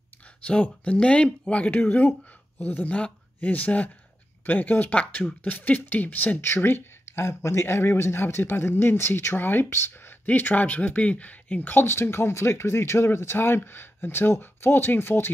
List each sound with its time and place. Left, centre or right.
0.4 s speech: left